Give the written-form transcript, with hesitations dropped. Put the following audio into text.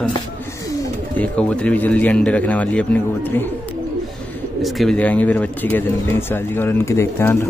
ये कबूतरी भी जल्दी अंडे रखने वाली है अपनी कबूतरी, इसके भी दिखाएंगे फिर बच्चे कैसे निकलेंगे साल और इनके देखते हैं।